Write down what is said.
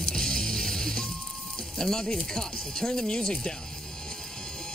That might be the cops. So turn the music down.